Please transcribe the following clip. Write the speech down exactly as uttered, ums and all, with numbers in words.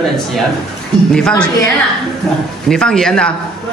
点钱。你放盐了。你放盐的。